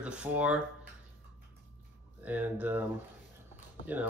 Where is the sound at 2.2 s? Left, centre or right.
Centre.